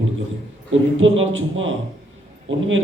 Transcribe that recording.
கொடுக்குறது. ஒரு 30 நாள் சும்மா ஒன்றுமே.